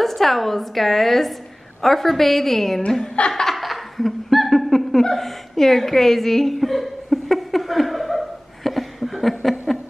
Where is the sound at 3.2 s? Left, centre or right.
Left.